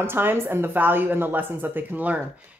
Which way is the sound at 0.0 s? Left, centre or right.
Right.